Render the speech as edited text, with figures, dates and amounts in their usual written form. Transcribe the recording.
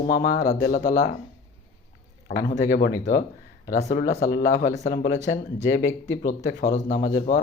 উমামা রাদিয়াল্লাহু তাআলা আনহু থেকে বর্ণিত, রাসূলুল্লাহ সাল্লাল্লাহু আলাইহি সাল্লাম বলেছেন, যে ব্যক্তি প্রত্যেক ফরজ নামাজের পর